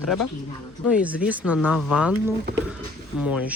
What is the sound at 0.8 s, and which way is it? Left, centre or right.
Speech, centre.